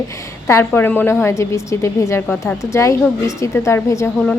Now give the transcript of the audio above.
তারপরে মনে হয় যে বৃষ্টিতে ভেজার কথা। তো যাই হোক, বৃষ্টিতে তো আর ভেজা হলো।